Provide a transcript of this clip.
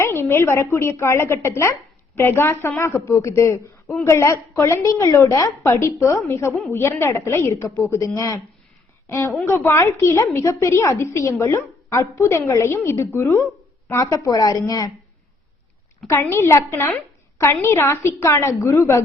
இனிமேல் வரக்கூடிய காலகட்டத்துல பிரகாசமாக போகுது. உங்களை குழந்தைங்களோட படிப்பு மிகவும் உயர்ந்த இடத்துல இருக்க போகுதுங்க. உங்க வாழ்க்கையில மிகப்பெரிய அதிசயங்களும் அற்புதங்களையும் இது குரு மாத்த போறாருங்க. கன்னி லக்னம் கன்னி ராசிக்கான குரு.